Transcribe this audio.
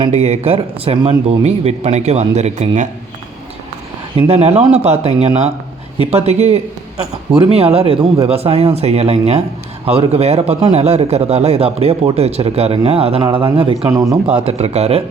2 acre செம்மண் பூமி விற்பனைக்கு வந்திருக்குங்க. இந்த நிலம்னு பார்த்தீங்கன்னா இப்போதைக்கு உரிமையாளர் எதுவும் விவசாயம் செய்யலைங்க. அவருக்கு வேறு பக்கம் நிலம் இருக்கிறதால இதை அப்படியே போட்டு வச்சுருக்காருங்க. அதனால தாங்க விற்கணுன்னு பார்த்துட்ருக்காரு.